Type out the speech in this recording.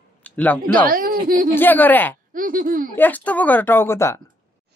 ल ल, के गरे? यस्तो पो गरे टाउको त।